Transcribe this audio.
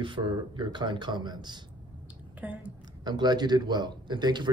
For your kind comments. Okay. I'm glad you did well, and thank you for.